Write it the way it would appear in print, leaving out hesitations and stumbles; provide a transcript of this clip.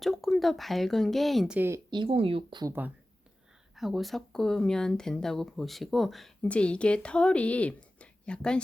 조금 더 밝은 게 이제 2069번 하고 섞으면 된다고 보시고, 이제 이게 털이 약간.